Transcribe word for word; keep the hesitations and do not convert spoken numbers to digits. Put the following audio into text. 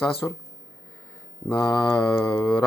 Процесор на.